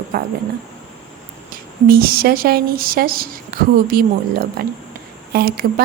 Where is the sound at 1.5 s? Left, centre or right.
Right.